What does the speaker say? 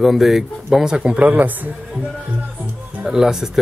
Donde vamos a comprar las